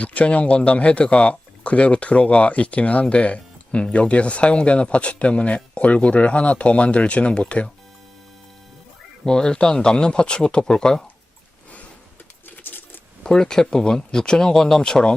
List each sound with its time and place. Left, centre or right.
0.0 s speech: left
9.2 s speech: centre
12.5 s keys jangling: left
13.2 s speech: centre